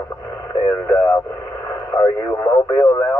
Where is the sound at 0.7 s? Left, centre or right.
Left.